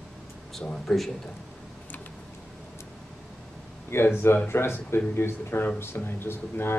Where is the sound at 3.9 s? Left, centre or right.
Left.